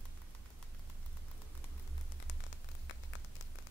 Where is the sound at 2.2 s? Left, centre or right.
Left.